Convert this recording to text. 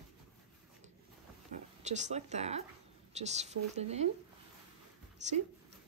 But just like that, just fold it in. See?